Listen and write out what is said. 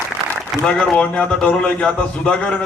सुधाकर भाऊंनी आता ठरवलंय की आता सुधाकर.